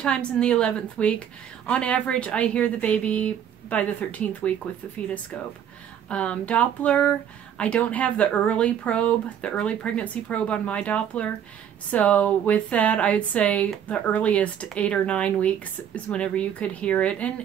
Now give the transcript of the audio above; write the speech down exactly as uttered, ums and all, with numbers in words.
Times in the eleventh week. On average, I hear the baby by the thirteenth week with the fetoscope. Um, Doppler, I don't have the early probe, the early pregnancy probe on my Doppler. So with that, I would say the earliest eight or nine weeks is whenever you could hear it. And